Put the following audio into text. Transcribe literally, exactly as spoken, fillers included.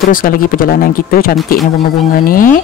Teruskan lagi perjalanan kita, cantiknya bunga-bunga ni.